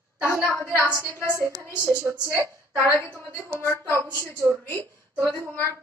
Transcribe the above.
তাহলে আমাদের আজকের ক্লাস এখানেই শেষ হচ্ছে। তার আগে তোমাদের হোমওয়ার্কটা অবশ্যই জরুরি। তোমাদের হোমওয়ার্ক।